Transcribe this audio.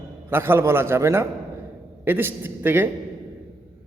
রাখাল বলা যাবে না। এদিক থেকে।